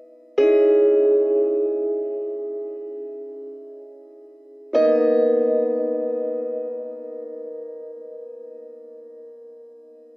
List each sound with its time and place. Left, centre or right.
0.4 s music: centre
1.2 s music: centre
5.0 s music: centre
7.3 s music: centre